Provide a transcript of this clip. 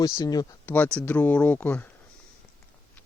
Осінню 22 року.